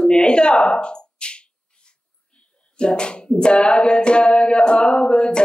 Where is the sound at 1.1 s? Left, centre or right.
Left.